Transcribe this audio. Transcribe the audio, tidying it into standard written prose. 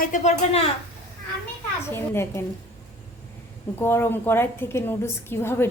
খাইতে পারবে না। আমি খাবো। দেখেন গরম কড়াই থেকে নুডলস কিভাবে।